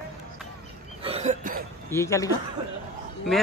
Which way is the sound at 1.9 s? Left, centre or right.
Centre.